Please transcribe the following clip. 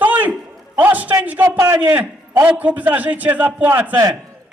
Stój! Oszczędź go, panie! Okup za życie zapłacę.